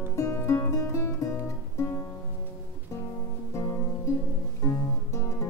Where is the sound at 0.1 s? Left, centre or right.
Left.